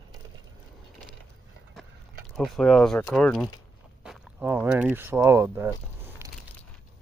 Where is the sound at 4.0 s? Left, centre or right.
Centre.